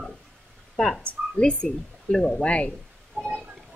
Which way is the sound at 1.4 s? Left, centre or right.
Left.